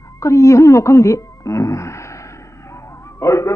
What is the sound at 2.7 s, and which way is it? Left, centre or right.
Music, left.